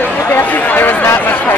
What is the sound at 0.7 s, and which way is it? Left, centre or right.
Chatter, left.